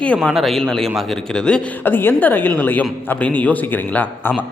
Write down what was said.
முக்கியமான ரயில் நிலையமாக இருக்கிறது. அது எந்த ரயில் நிலையம் அப்படின்னு யோசிக்கிறீங்களா? ஆமாம்,